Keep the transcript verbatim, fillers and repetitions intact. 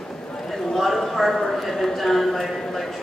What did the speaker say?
And a lot of the hard work had been done by people like